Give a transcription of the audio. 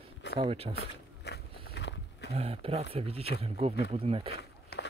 Cały czas pracę. Widzicie ten główny budynek.